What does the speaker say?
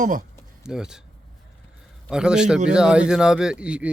Ama Evet. Arkadaşlar bir de Mecburen Aydın abi.